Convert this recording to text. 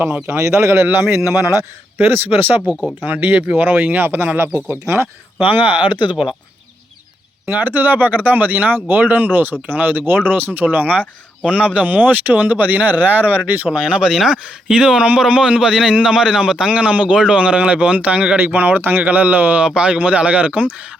ஓகேங்களா? இதழ்கள் எல்லாமே இந்த மாதிரி நல்லா பெருசு பெருசாக பூக்கும், ஓகேங்களா? டிஏபி உரம் வைங்க, அப்போ தான் நல்லா பூக்கும், ஓகேங்களா? வாங்க அடுத்தது போகலாம். இங்கே அடுத்ததாக பார்க்குறது தான் பார்த்தீங்கன்னா கோல்டன் ரோஸ், ஓகேங்களா? இது கோல்டு ரோஸ்னு சொல்லுவாங்க. One of the most வந்து பார்த்தீங்கன்னா ரேர் வெரைட்டி சொல்லலாம். ஏன்னா பார்த்தீங்கன்னா இது ரொம்ப ரொம்ப வந்து பார்த்தீங்கன்னா இந்த மாதிரி நம்ம தங்கம் நம்ம கோல்டு வாங்குறாங்களா, இப்போ வந்து தங்க கடைக்கு போனால் கூட தங்க கலரில் பார்க்கும்போது அழகாக இருக்கும்.